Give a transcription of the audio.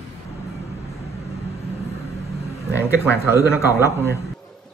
Nè, em kích hoạt thử coi nó còn lóc không nha.